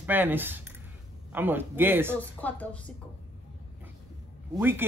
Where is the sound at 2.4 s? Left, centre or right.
Centre.